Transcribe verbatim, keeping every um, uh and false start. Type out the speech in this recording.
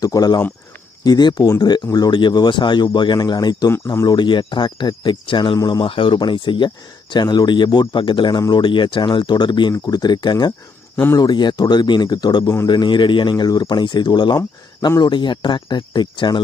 கொள்ளலாம். இதே போன்று உங்களுடைய விவசாய உபகரணங்கள் அனைத்தும் நம்மளுடைய tractor tech channel மூலமாக விற்பனை செய்ய சேனலுடைய போர்ட் பக்கத்தில் நம்மளுடைய சேனல் தொடர்பு எண் கொடுத்துருக்காங்க. நம்மளுடைய தொடர்பு எண்ணுக்கு தொடர்பு கொண்டு நேரடியாக நீங்கள் விற்பனை செய்து கொள்ளலாம். நம்மளுடைய tractor tech channel.